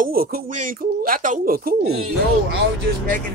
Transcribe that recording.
We were cool. We ain't cool. I thought we were cool. No, I was just making.